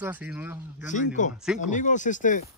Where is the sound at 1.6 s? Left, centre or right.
Left.